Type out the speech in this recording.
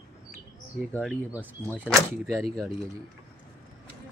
ये गाड़ी है बस, माशाल्लाह अच्छी प्यारी गाड़ी है जी।